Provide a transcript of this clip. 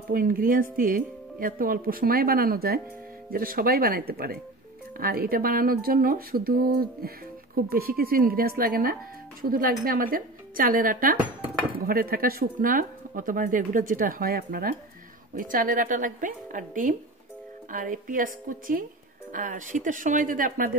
অল্প ইনগ্রিডিয়েন্টস দিয়ে এত অল্প সময়ে বানানো যায় যেটা সবাই বানাইতে পারে। আর এটা বানানোর জন্য শুধু খুব বেশি কিছু ইনগ্রিডিয়েন্টস লাগে না, শুধু লাগবে আমাদের চালের আটা, ঘরে থাকা শুকনা অথবা রেগুলার যেটা হয় আপনারা ওই চালের আটা লাগবে, আর ডিম, আর এই পেঁয়াজ কুচি। আর শীতের সময় যদি আপনাদের